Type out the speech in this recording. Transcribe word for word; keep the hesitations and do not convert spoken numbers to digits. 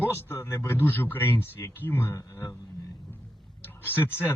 Просто небайдужі українці, яким е, все це.